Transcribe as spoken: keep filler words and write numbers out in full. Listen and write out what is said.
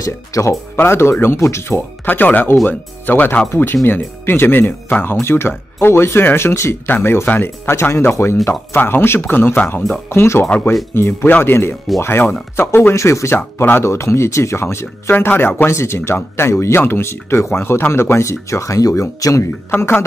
险。之后，布拉德仍不知错，他叫来欧文，责怪他不听命令，并且命令返航修船。欧文虽然生气，但没有翻脸。他强硬地回应道：“返航是不可能返航的，空手而归。你不要垫脸，我还要呢。”在欧文说服下，布拉德同意继续航行。虽然他俩关系紧张，但有一样东西对缓和他们的关系却很有用——鲸鱼。他们看到。